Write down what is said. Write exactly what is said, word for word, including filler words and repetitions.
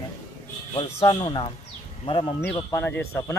વલસાડનું નામ, મારા મમ્મી પપ્પાના જે સપના.